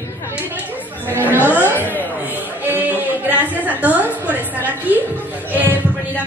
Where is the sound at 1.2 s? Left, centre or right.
Left.